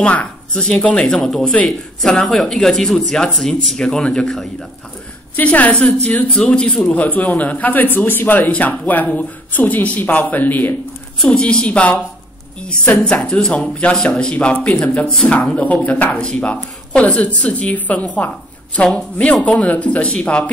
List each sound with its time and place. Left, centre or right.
0.0 s a woman's voice: centre
5.3 s speech: centre
11.1 s speech: centre